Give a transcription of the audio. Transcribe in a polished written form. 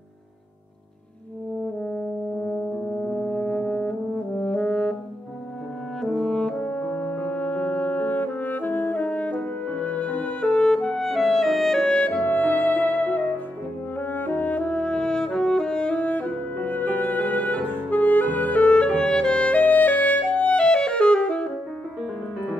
(no speech)